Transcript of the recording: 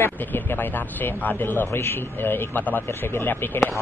खेल के मैदान से आदिल ऋषि एक मरतबा फिर से भी लेफ्ट के लिए।